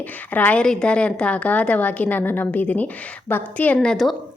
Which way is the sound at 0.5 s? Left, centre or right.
Centre.